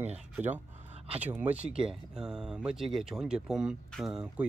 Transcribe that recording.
그죠? 아주 멋지게 좋은 제품.